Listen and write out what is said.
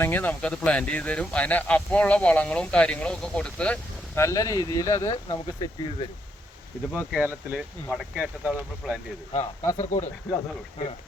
നമുക്കത് പ്ലാന്റ് ചെയ്ത് തരും. അതിന് അപ്പോൾ ഉള്ള വളങ്ങളും കാര്യങ്ങളും ഒക്കെ കൊടുത്ത് നല്ല രീതിയിൽ അത് നമുക്ക് സെറ്റ് ചെയ്ത് തരും. ഇതിപ്പോ കേരളത്തില് വടക്കേ അറ്റത്താണ് നമ്മൾ പ്ലാൻ ചെയ്തത്. കാസർഗോഡ്. കാസർഗോഡ്.